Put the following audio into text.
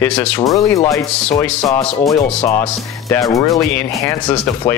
is this really light soy sauce, oil sauce that really enhances the flavor.